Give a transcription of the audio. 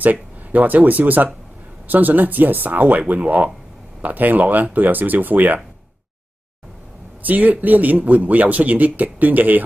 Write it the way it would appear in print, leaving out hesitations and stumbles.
夕，又或者會消失。相信呢，只係稍為緩和。嗱，聽落咧都有少少灰啊。至於呢一年會唔會又出現啲極端嘅氣候？